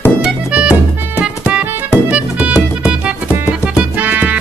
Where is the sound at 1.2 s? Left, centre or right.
Centre.